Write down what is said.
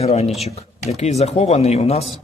Гранничок, який захований у нас.